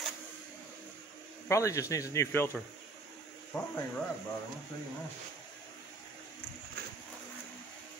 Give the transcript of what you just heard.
Probably just needs a new filter. Something ain't right about it, I'm gonna tell you now.